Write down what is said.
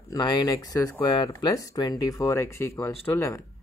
9x square plus 24x equals to 11.